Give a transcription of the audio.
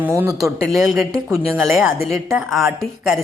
3 തൊട്ടിലുകൾ കെട്ടി കുഞ്ഞുങ്ങളെ അതിലിട്ട് ആട്ടി.